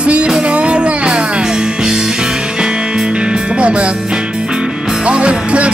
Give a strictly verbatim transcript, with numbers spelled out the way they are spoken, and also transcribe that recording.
Feeling all right. Come on, man. All the way from Kansas.